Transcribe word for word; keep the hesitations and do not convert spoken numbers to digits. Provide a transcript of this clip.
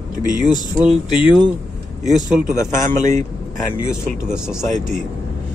To be useful to you, useful to the family, and useful to the society.